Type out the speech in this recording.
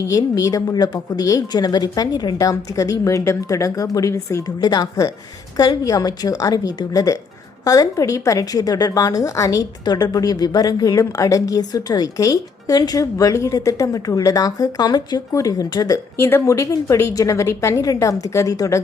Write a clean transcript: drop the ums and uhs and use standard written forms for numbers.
மீதமுள்ள பகுதியை ஜனவரி 12ஆம் தேதி மீண்டும் தொடங்க முடிவு செய்துள்ளதாக கல்வி அமைச்சு அறிவித்துள்ளது. அதன்படி பரீட்சை தொடர்பான அனைத்து தொடர்புடைய விவரங்களும் அடங்கிய சுற்றறிக்கை இன்று வெளியிட திட்டமிட்டுள்ளதாக அமைச்சு கூறுகின்றது. இந்த முடிவின்படி ஜனவரி 12ஆம் தேதி தொடங்க.